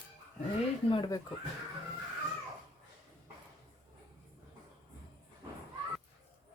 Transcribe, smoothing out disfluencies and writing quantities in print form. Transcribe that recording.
Weight ಮಾಡಬೇಕು.